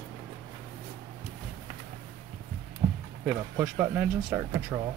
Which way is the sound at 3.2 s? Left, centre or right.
Centre.